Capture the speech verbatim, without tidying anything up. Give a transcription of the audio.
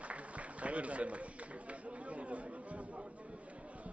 Buyurun Sayın Bakan.